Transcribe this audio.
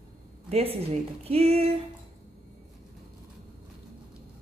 Desse jeito aqui.